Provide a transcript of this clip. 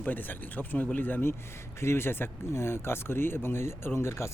কোম্পানিতে চাকরি। সবসময় বলি যে আমি ফ্রি ভিসায় কাজ করি এবং এই রঙের কাজ।